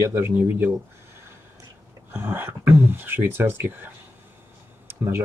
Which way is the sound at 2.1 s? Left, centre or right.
Right.